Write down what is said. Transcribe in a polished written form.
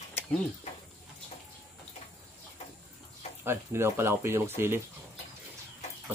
Ay, hindi na pala ako pwede magsili.